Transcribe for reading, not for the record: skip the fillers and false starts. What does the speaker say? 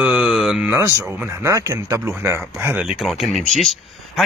نرجعوا من هنا، كان تابلو هنا، هذا l'écran كان ما يمشيش.